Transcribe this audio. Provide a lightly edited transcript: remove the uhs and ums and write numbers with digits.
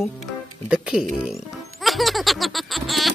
The King.